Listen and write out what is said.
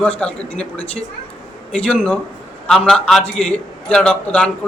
দিবস কালকের দিনে পড়েছে, এই জন্য আমরা আজকে যারা রক্তদান।